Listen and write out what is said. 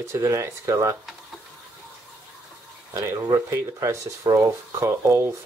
To the next colour, and it'll repeat the process for all